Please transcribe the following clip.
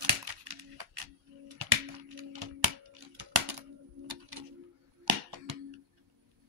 (no speech)